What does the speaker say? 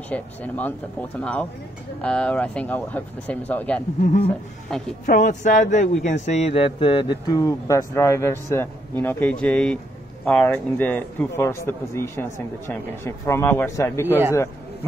Championships in a month at Portimao, where I think I will hope for the same result again. So, thank you. From outside, we can see that the two best drivers in OKJ are in the two first positions in the championship from our side, because